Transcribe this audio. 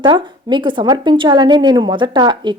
మీకు సమర్పించాలనే నేను మొదట ఈ